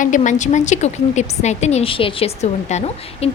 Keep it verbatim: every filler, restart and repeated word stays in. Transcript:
అంటే మంచి మంచి కుకింగ్ టిప్స్ని అయితే నేను షేర్ చేస్తూ ఉంటాను.